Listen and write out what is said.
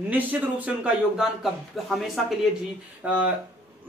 निश्चित रूप से उनका योगदान हमेशा के लिए।